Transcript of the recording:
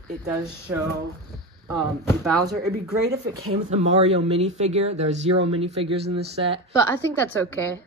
It does show the Bowser. It'd be great if it came with a Mario minifigure. There are 0 minifigures in this set. But I think that's okay.